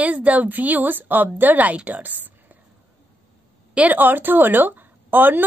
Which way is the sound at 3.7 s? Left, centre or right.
Right.